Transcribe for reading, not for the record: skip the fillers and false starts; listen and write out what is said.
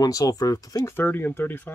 One sold for, I think, 30 and 35.